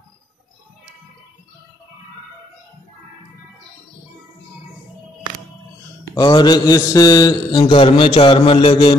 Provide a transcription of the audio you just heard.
और इस घर में 4 मरले के।